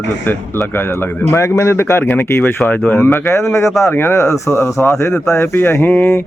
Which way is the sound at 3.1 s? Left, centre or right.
Left.